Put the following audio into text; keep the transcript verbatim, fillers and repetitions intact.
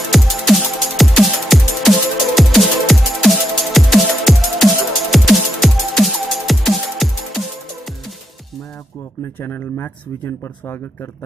मैं आपको अपने channel maths vision पर स्वागत करता।